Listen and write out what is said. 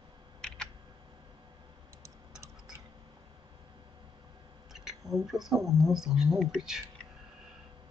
Так вот. Таким образом у нас должно быть.